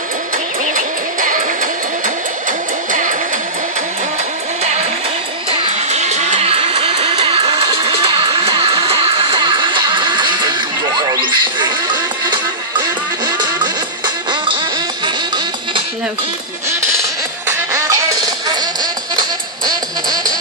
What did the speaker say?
เริ่มขี้เกียจ